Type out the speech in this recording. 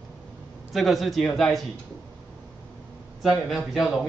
这个是结合在一起，这样有没有比较容易？